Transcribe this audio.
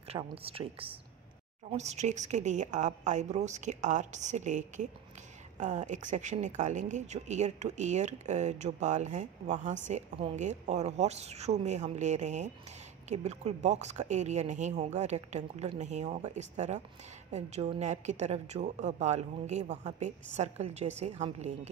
Crown streaks. Crown streaks के लिए आप आईब्रोज़ के आर्च से लेके एक सेक्शन निकालेंगे जो year to year जो बाल हैं वहाँ से होंगे और हॉर्स शू में हम ले रहे हैं कि बिल्कुल बॉक्स का एरिया नहीं होगा, रेक्टेंगुलर नहीं होगा। इस तरह जो नैप की तरफ जो बाल होंगे वहाँ पे सर्कल जैसे हम लेंगे।